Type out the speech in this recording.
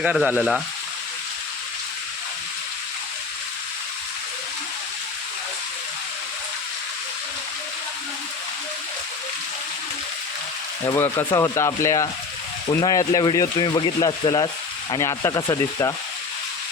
झालेला. हे बघा कसा होता आपल्या उन्हाळ्यातल्या व्हिडिओ तुम्ही बघितला असतालाच आणि आता कसा दिसता.